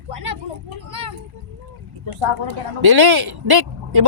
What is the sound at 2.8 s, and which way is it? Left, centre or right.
Speech, right.